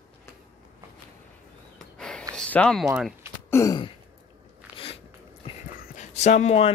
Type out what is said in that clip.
Someone